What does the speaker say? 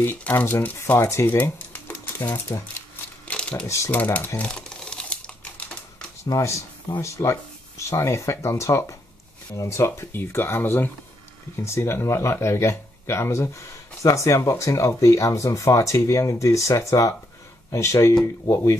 The Amazon FireTV. Just gonna have to let this slide out of here. It's nice, like shiny effect on top. And on top you've got Amazon. If you can see that in the right light, there we go. You've got Amazon. So that's the unboxing of the Amazon Fire TV. I'm going to do the setup and show you what we've